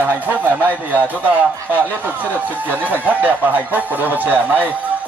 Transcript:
Hạnh phúc ngày hôm nay thì chúng ta liên tục sẽ được chứng kiến những khoảnh khắc đẹp và hạnh phúc của đôi vợ trẻ hôm nay.